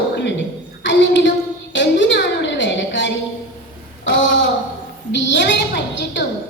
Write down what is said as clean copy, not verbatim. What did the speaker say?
നോക്കുന്നുണ്ട്. അല്ലെങ്കിലും എന്തിനാണ് ഇവിടെ ഒരു വേലക്കാരി? ഓ, BA വരെ പഠിച്ചിട്ടും.